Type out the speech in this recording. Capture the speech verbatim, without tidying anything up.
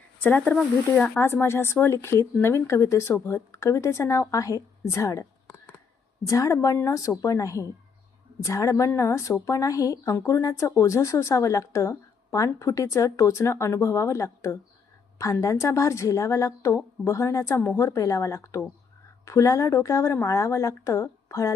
चला तर मग भेटूया आज माझ्या स्वलिखित नवीन कवितेसोबत. कवितेचं नाव आहे झाड. झाड बनणं सोपं नाही, झाड बनणं सोपं नाही. अंकुरणाचं ओझं सोसावं लागतं, पानफुटीचं टोचणं अनुभवावं लागतं, फांद्यांचा भार झेलावा लागतो, बहरण्याचा मोहर पेलावा लागतो, फुलाला डोक्यावर माळावं लागतं, फळाला.